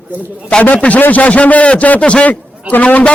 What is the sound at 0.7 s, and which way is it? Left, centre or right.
A man's voice, left.